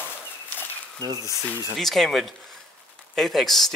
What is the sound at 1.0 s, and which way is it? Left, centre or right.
Speech, right.